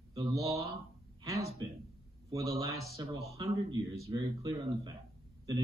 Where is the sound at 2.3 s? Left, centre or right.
Centre.